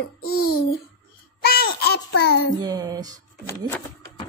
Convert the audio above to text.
E. Pineapple. Yes. Okay.